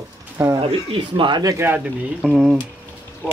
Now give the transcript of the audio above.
हाँ। अभी इस मोहल्ले के आदमी।